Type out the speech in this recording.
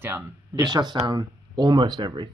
Down. It shuts down almost everything.